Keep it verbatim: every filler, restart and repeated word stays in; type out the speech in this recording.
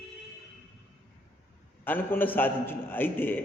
అనుకున్న సాధించిండు. అయితే.